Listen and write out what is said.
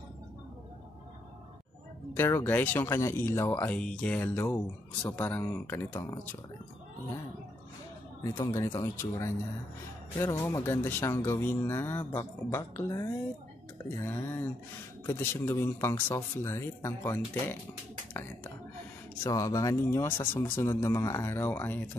Pero guys, yung kanya ilaw ay yellow. So parang ganito ang itsura niya. Ayan. Ganitong ganito ang itsura niya. Pero maganda siyang gawin na backlight. Ayan. Pwede siyang gawin pang soft light ng konti. Ayan ito. So abangan ninyo sa sumusunod na mga araw ay ito.